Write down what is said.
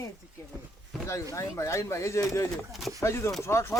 আইন ভাই, আইন ভাই, এই যে এই যে এই যে এই যে দেখুন।